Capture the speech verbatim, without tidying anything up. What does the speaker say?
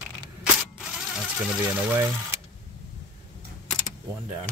That's gonna be in the way. One down.